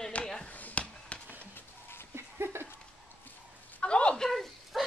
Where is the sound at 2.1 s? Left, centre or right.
Right.